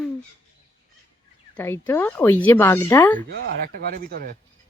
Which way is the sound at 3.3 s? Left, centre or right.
Right.